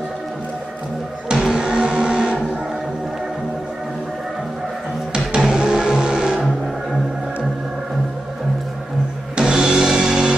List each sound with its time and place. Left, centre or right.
1.3 s music: centre
5.1 s music: centre
9.3 s music: centre